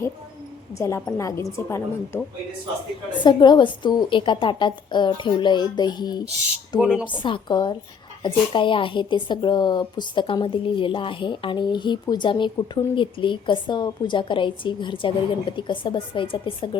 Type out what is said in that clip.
ज्याला आपण नागिनचे पानं म्हणतो. सगळं वस्तू एका ताटात ठेवलं आहे. दही, तूप, साखर जे काही आहे ते सगळं पुस्तकामध्ये लिहिलेलं आहे. आणि ही पूजा मी कुठून घेतली, कसं पूजा करायची, घरच्या घरी गणपती कसं बसवायचं ते सगळं.